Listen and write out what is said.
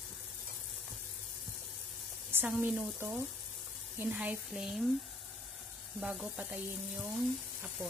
Isang minuto in high flame bago patayin yung apoy.